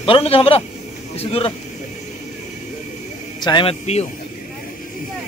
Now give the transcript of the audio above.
वरुण हमरा इसे दूर रख। चाय मत पियो।